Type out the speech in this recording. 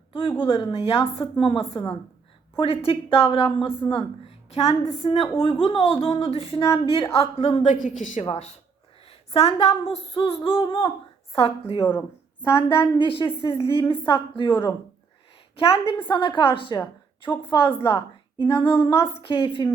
Duygularını yansıtmamasının, politik davranmasının kendisine uygun olduğunu düşünen bir aklındaki kişi var. Senden mutsuzluğumu saklıyorum. Senden neşesizliğimi saklıyorum. Kendimi sana karşı çok fazla, inanılmaz keyfim.